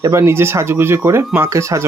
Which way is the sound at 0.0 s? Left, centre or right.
Right.